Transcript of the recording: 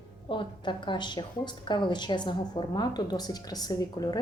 От така ще хустка величезного формату, досить красиві кольори.